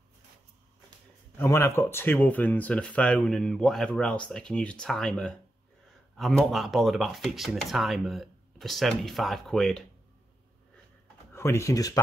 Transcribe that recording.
And when I've got two ovens and a phone and whatever else that I can use a timer, I'm not that bothered about fixing the timer for 75 quid when you can just buy.